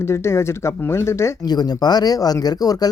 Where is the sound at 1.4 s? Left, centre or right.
Left.